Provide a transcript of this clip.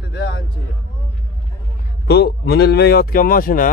Ancha. Bu minilmay yotgan mashina.